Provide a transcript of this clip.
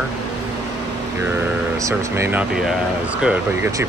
Your service may not be as good, but you get cheaper.